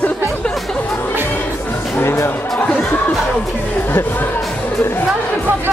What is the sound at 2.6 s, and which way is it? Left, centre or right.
Chatter, left.